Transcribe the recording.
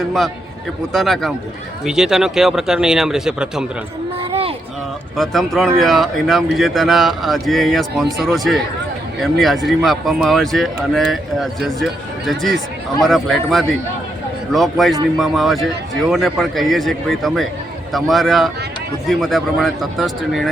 માં એ પોતાના કામ ભૂલી જાય. વિજેતાનો કેવા પ્રકારના ઇનામ રહેશે પ્રથમ ત્રણ? પ્રથમ ત્રણ ઇનામ વિજેતાના જે અહીંયા સ્પોન્સરો છે એમની હાજરીમાં આપવામાં આવે છે અને જજીસ અમારા ફ્લેટમાંથી બ્લોક વાઇઝ નીમવામાં આવે છે. જેઓને પણ કહીએ છીએ કે ભાઈ, તમે તમારા બુદ્ધિમત્તા પ્રમાણે તટસ્થ નિર્ણય.